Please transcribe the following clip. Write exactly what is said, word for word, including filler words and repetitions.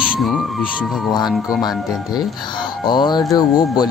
विष्णु विष्णु भगवान को मानते थे और वो।